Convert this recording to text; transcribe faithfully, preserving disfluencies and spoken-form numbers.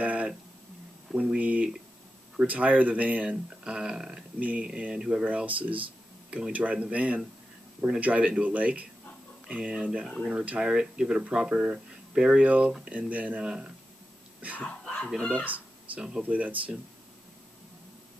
That when we retire the van, uh, me and whoever else is going to ride in the van, we're gonna drive it into a lake, and uh, we're gonna retire it, give it a proper burial, and then uh, we're gonna bus. So hopefully that's soon.